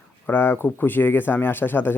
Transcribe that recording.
ওরা খুব খুশি হয়ে গেছে আমি আসার সাথে।